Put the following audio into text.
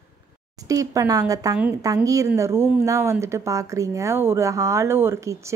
Next இப்போ நாங்கள் தங்கியிருந்த ரூம் தான் வந்துட்டு பார்க்குறீங்க. ஒரு ஹாலு, ஒரு கிச்சன்.